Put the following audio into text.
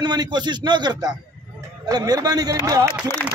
બનવાની કોશિશ ન કરતા. એટલે મહેરબાની કરીને હાથ જોડીને.